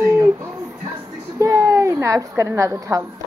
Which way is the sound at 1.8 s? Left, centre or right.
Right.